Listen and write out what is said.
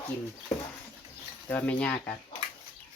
กิน แต่ว่าแม่ย่ากะ